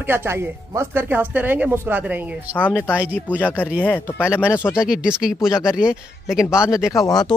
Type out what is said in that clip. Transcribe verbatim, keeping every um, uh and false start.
क्या चाहिए, मस्त करके हंसते रहेंगे, मुस्कुराते रहेंगे। सामने ताई जी पूजा कर रही है, तो पहले मैंने सोचा कि डिस्क की पूजा कर रही है, लेकिन बाद में देखा वहाँ तो।